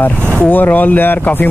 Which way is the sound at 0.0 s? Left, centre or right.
Left.